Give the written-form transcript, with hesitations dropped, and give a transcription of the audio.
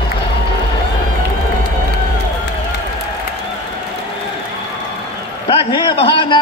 Back here behind that.